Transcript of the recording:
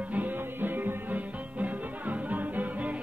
(no speech)